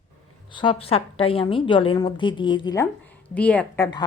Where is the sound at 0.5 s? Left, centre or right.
Centre.